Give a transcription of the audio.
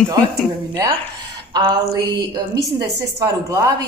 To, tu je Minea. Ali mislim da je sve stvar u glavi.